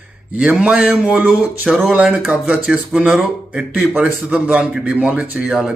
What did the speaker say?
ఎంఐఎంఓలు చెరువులైన కబ్జా చేసుకున్నారు, ఎట్టి పరిస్థితులు దానికి డిమాలిష్ చేయాలని.